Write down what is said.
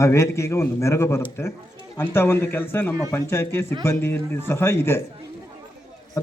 ಆ ವೇದಿಕೆಗೆ ಒಂದು ಮೆರುಗು ಬರುತ್ತೆ. ಅಂಥ ಒಂದು ಕೆಲಸ ನಮ್ಮ ಪಂಚಾಯಿತಿಯ ಸಿಬ್ಬಂದಿಯಲ್ಲಿ ಸಹ ಇದೆ.